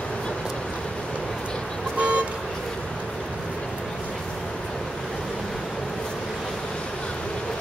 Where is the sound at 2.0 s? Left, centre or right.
Right.